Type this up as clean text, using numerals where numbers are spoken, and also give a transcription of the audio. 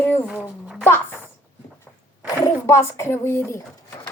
Кривбас. Кривбас, Кривий Ріг.